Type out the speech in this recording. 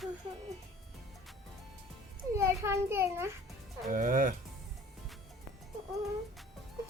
อย่าทำเจ็บนะ เออ